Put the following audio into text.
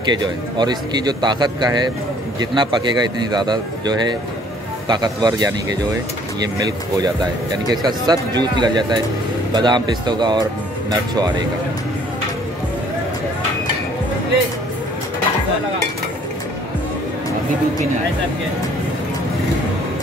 के जो है, और इसकी जो ताकत का है, जितना पकेगा इतनी ज़्यादा जो है ताकतवर, यानी कि जो है ये मिल्क हो जाता है, यानी कि इसका सब जूस निकल जाता है बादाम पिस्तों का और नट छुआरे का। अभी दूध पीना है।